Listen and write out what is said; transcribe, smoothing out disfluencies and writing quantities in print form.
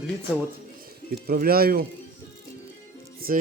Дивіться, от відправляю.